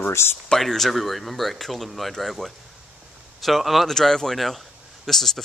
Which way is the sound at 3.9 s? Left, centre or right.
Centre.